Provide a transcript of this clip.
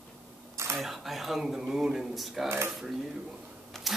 I hung the moon in the sky for you.